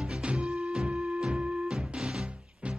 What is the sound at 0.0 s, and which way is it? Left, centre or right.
Music, right.